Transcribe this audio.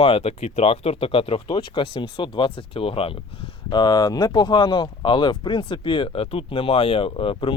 Має такий трактор, така трьохточка 720 кг. Непогано, але в принципі тут немає.